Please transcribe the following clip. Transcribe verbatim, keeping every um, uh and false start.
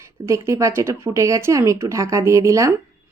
দেখতেই পাচ্ছ এটা ফুটে গেছে, আমি একটু ঢাকা দিয়ে দিলাম।